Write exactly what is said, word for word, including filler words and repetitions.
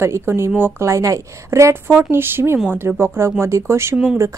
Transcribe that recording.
Economy o klainai Red Fort ni simi montri bokhorok Modi gosimung rwkha.